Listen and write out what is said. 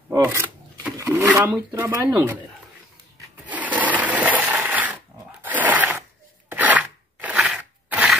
Ó, não dá muito trabalho não, galera. Ó.